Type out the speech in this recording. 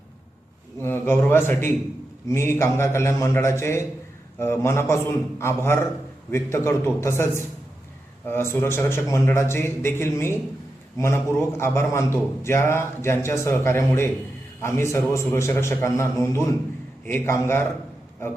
गौरवासाठी मी कामगार कल्याण मंडळाचे मनापासून आभार व्यक्त करतो. तसंच सुरक्षा रक्षक मंडळाचे देखील मी मनपूर्वक आभार मानतो, ज्यांच्या सहकार्यामुळे आम्ही सर्व सुरक्षा रक्षकांना नोंदवून हे कामगार.